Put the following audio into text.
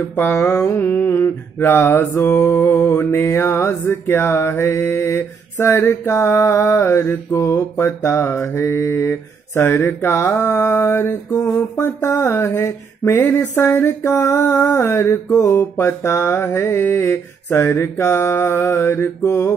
पाऊं। राज़ो नियाज़ क्या है सरकार को पता है, सरकार को पता है, मेरे सरकार को पता है, सरकार को।